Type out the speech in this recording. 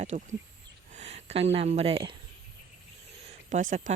ทุกคน ขังน้ำบ่ได้ พอสักพัก